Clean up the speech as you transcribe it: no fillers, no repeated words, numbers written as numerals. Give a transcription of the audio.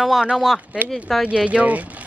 No more, no more. Để tôi về vô.